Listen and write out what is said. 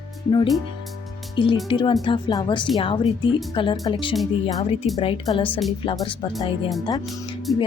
ನೋಡಿ, ಇಲ್ಲಿ ಇಟ್ಟಿರುವಂತಹ ಫ್ಲವರ್ಸ್ ಯಾವ ರೀತಿ ಕಲರ್ ಕಲೆಕ್ಷನ್ ಇದೆ, ಯಾವ ರೀತಿ ಬ್ರೈಟ್ ಕಲರ್ಸಲ್ಲಿ ಫ್ಲವರ್ಸ್ ಬರ್ತಾ ಇದೆ ಅಂತ.